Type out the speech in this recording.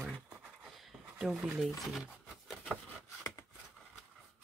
Don't be lazy.